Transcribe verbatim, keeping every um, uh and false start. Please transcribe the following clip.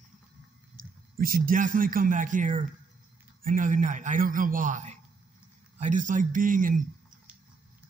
We should definitely come back here another night. I don't know why. I just like being in.